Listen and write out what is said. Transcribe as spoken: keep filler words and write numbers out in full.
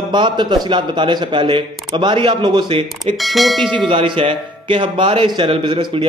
तमाम तफसीलात बताने से पहले हमारी आप लोगों से एक छोटी सी गुजारिश है कि हमारे इस channel business media.